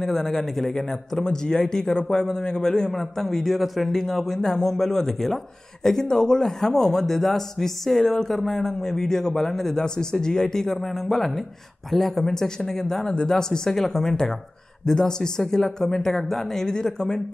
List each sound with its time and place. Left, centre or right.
0.0 s a man's voice: centre
13.1 s a man's voice: centre